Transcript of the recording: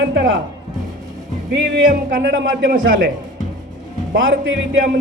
ನಂತರ BVM Kannada ಮಾಧ್ಯಮ ಶಾಲೆ, ಭಾರತಿ ವಿದ್ಯಾ.